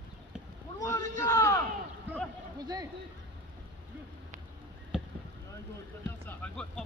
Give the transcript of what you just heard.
Trop loin les gars. Posez.